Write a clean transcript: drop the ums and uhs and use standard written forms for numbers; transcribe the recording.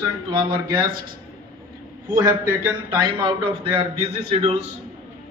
To our guests who have taken time out of their busy schedules.